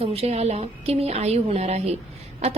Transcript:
संशय आला की मी आई होणार आहे. आता.